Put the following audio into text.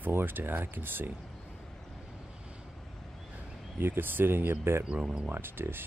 Far as the eye can see. You could sit in your bedroom and watch this.